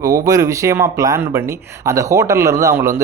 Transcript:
ஒவ்வொரு விஷயமா பிளான் பண்ணி அந்த ஹோட்டல்ல இருந்து அவங்கள வந்து